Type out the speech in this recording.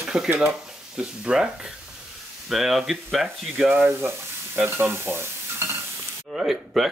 Cooking up this brack. Man, I'll get back to you guys at some point. All right, back.